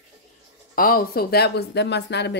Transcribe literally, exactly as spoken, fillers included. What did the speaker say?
Oh, so that was, that must not have been.